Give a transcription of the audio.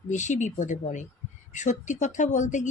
বেশি বিপদে পড়ে। সত্যি কথা বলতে।